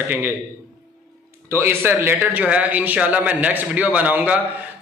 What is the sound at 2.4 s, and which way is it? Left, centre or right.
A man's voice, right.